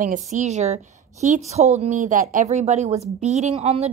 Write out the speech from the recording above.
A seizure. He told me that everybody was beating on the